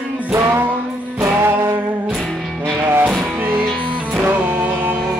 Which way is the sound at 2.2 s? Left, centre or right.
Centre.